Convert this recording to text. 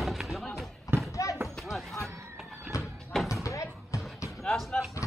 Last, last.